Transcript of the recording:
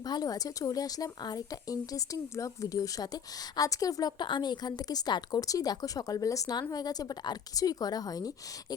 ভালো আছো। চলে আসলাম আর একটা ইন্টারেস্টিং ব্লগ ভিডিওর সাথে। আজকের ব্লগটা আমি এখান থেকে স্টার্ট করছি। দেখো সকালবেলা স্নান হয়ে গেছে, বাট আর কিছুই করা হয়নি।